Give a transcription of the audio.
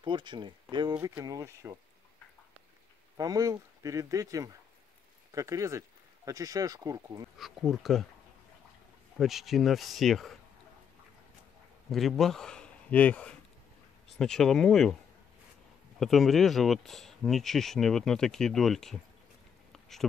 Порченый, я его выкинул и все. Помыл перед этим, как резать, очищаю шкурку. Шкурка почти на всех грибах. Я их сначала мою, потом режу вот нечищенные вот на такие дольки, чтобы